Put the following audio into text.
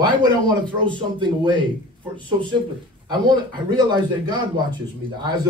Why would I want to throw something away for so simply? I realize that God watches me. The eyes